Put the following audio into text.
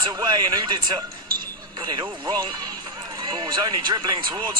Away, and Udita got it all wrong. Ball was only dribbling towards.